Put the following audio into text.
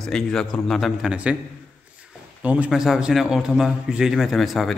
En güzel konumlardan bir tanesi. Dolmuş mesafesine ortama 150 metre mesafede.